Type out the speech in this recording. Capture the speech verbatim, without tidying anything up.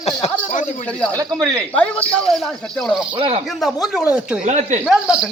யார் என்று உனக்கு தெரியாது. விளக்கம் புரியலை. வைகுந்த சத்திய உலகம். உலகம். இந்த மூன்று உலகத்தில் உலகத்தில். மேன்மை.